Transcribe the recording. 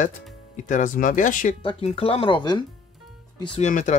I teraz w nawiasie takim klamrowym wpisujemy teraz.